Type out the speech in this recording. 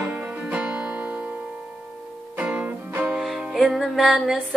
In the madness